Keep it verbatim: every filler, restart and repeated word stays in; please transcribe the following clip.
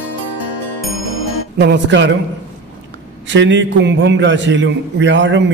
നമസ്കാരം. ശനി കുംഭം രാശിയിലും വ്യാഴം.